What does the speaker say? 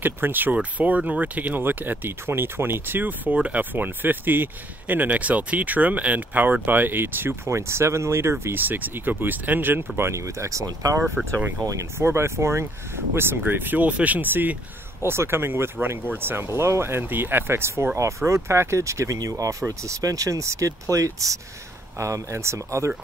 At Prince George Ford, and we're taking a look at the 2022 Ford F-150 in an XLT trim and powered by a 2.7 liter V6 EcoBoost engine, providing you with excellent power for towing, hauling, and 4x4ing with some great fuel efficiency. Also coming with running boards down below and the FX4 off-road package, giving you off-road suspension, skid plates, and some other